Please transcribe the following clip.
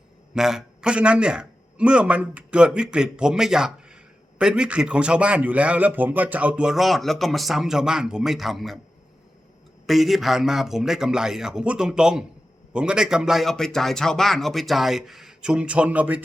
นะเพราะฉะนั้นเนี่ยเมื่อมันเกิดวิกฤต ผมไม่อยาก เป็นวิกฤตของชาวบ้านอยู่แล้ว แล้วผมก็จะเอาตัวรอดแล้วก็มาซ้ำชาวบ้าน ผมไม่ทำครับ ปีที่ผ่านมาผมได้กำไรอ่ะผมพูดตรงๆ ผมก็ได้กำไรเอาไปจ่ายชาวบ้าน เอาไปจ่ายชุมชนเอาไป